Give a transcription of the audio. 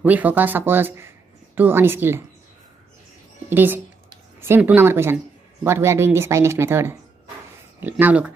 We focus suppose 2 unskilled. It is same 2 number question, but we are doing this by next method. Now look.